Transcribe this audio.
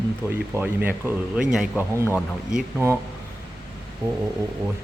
โธ่ อีพ่ออีแม่ก็เอ๋ย ใหญ่กว่าห้องนอนเฮาอีกเนาะ โอ้ โอ้ โอ้ โอ้ย